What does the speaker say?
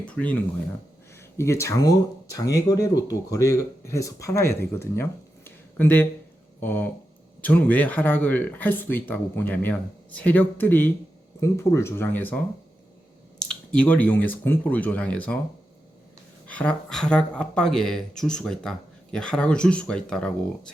풀리는 거예요. 이게 장외거래로 또 거래해서 팔아야 되거든요. 근데 저는 왜 하락을 할 수도 있다고 보냐면 세력들이 공포를 조장해서 이걸 이용해서 공포를 조장해서 하락 압박에 줄 수가 있다. 하락을 줄 수가 있다라고.